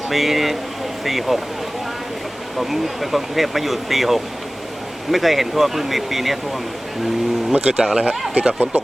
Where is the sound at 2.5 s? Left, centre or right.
Centre.